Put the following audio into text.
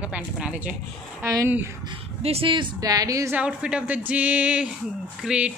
Pant बना दीजिए। And this is daddy's outfit of the day, great.